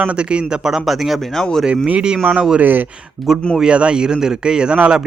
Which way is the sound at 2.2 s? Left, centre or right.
Right.